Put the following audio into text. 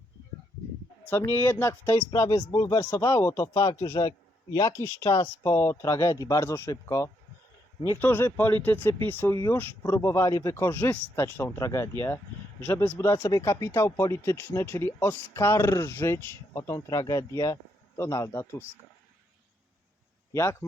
Co mnie jednak w tej sprawie zbulwersowało, to fakt, że jakiś czas po tragedii, bardzo szybko, niektórzy politycy PiSu już próbowali wykorzystać tą tragedię, żeby zbudować sobie kapitał polityczny, czyli oskarżyć o tą tragedię Donalda Tuska. Jak